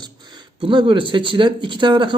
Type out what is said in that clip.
Buna göre seçilen iki tane rakam.